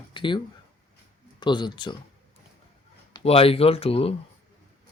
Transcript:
প্রযোজ্য। Y equal to.